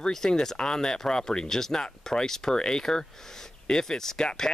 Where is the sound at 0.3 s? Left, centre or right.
Left.